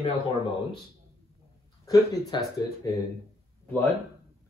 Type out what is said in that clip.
Female hormones could be tested in blood.